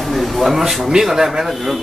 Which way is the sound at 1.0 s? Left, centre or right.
Centre.